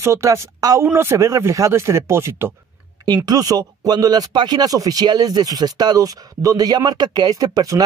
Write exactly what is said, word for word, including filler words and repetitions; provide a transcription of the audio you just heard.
Otras aún no se ve reflejado este depósito. Incluso cuando en las páginas oficiales de sus estados, donde ya marca que a este personal